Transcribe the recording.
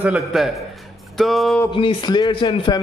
सा लगता है। तो अपनी slayers and family.